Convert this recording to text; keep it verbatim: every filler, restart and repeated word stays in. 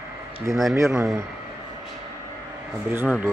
длинномерную обрезную доску.